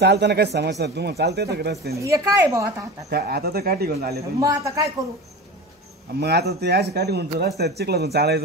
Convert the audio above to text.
चालताना काय समस्या तुम्हाला चालता येतं का रस्त्याने? हे काय भाऊ आता हातात? आता तर काठी घेऊन आले तुम्ही. मग आता काय करू? मग आता ते अशी काठी घेऊन रस्त्यात चिखलातून चालायचं.